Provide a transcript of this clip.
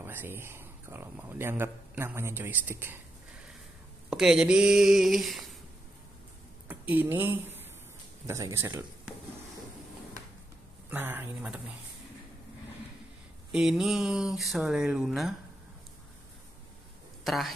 Apa sih kalau mau dianggap namanya joystick. Oke, jadi ini kita saya geser dulu. Nah, ini mantap nih. Ini Soleil Luna terakhir.